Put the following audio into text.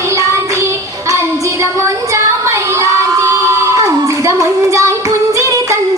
മൈലാഞ്ചി അഞ്ചിത മൊഞ്ചാ മൈലാഞ്ചി. അഞ്ചിത മൊഞ്ചായി പുഞ്ചിരി.